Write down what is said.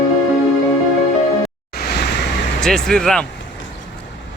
Jai Shriram.